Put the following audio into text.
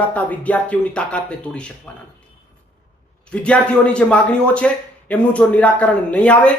ગુજરાતના વિદ્યાર્થીઓની તાકાતને તોડી શકવાના નથી. વિદ્યાર્થીઓની જે માગણીઓ છે એમનું જો નિરાકરણ નહીં આવે.